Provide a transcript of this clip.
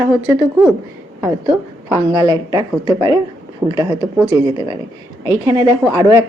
হচ্ছে তো খুব, হয়তো ফাঙ্গাল অ্যাটাক হতে পারে, ফুলটা হয়তো পচে যেতে পারে। এইখানে দেখো আরও এক।